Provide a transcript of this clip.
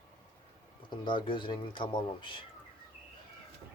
Bakın daha göz rengini tam almamış.